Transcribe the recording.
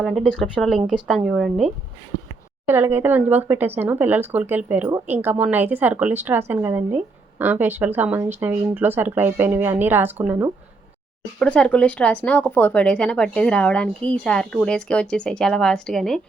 అంటే డిస్క్రిప్షన్లో లింక్ ఇస్తాను చూడండి. పిల్లలకైతే లంచ్ బాక్స్ పెట్టేశాను. పిల్లలు స్కూల్కి వెళ్ళిపోయారు. ఇంకా మొన్న అయితే సరుకుల లిస్ట్ రాశాను కదండి, ఫెస్టివల్కి సంబంధించినవి, ఇంట్లో సరుకులు అయిపోయినవి అన్నీ రాసుకున్నాను. ఇప్పుడు సరుకుల లిస్ట్ రాసినా ఒక 4-5 డేస్ అయినా పట్టేది రావడానికి. ఈసారి 2 డేస్కే వచ్చేసాయి చాలా ఫాస్ట్గానే.